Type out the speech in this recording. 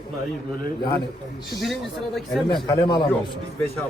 Yani Şu birinci sıradaki sen elinden kalem alamıyorsun. Biz 5'e.